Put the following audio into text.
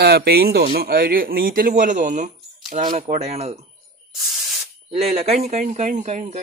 Pain തോന്നും, ഒരു നീറ്റൽ പോലെ തോന്നും. അതാണ് കുടയണത്. ഇല്ല ഇല്ല, കഴിഞ്ഞു കഴിഞ്ഞു കഴിഞ്ഞു കഴിഞ്ഞു.